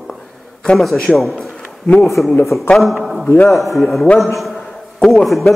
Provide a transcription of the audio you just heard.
خمس أشياء: نور في القلب، ضياء في الوجه، قوة في البدن.